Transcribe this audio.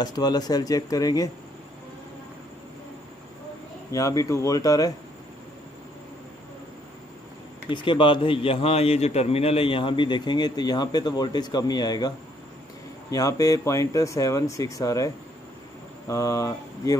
Last वाला cell check करेंगे, यहाँ भी 2 वोल्ट आ रहा है। इसके बाद यहाँ ये जो टर्मिनल है यहाँ भी देखेंगे तो यहाँ पे तो वोल्टेज कम ही आएगा, यहाँ पे 0.76 आ रहा है। ये।